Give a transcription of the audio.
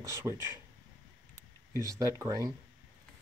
Switch is that green.